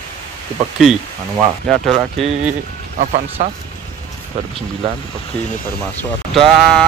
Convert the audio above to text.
Tipe G manual. Ini ada lagi Avanza 2009 tipe G, ini baru masuk. Ada